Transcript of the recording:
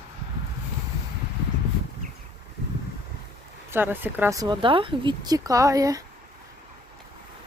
Зараз якраз вода відтікає.